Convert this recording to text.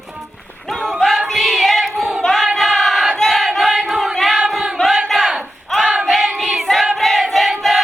Nu vă fie cu bana, că noi nu ne-am îmbătat. Am venit să prezentăm.